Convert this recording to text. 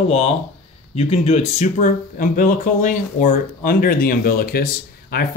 Wall. You can do it super umbilically or under the umbilicus. I